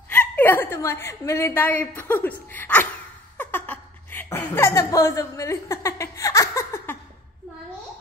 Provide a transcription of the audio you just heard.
You have to my military pose. Is that the pose of military? Mommy?